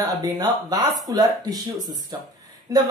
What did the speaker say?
அப்படின்னா vascular tissue system. இந்த